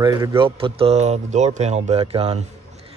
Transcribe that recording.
Ready to go put the door panel back on.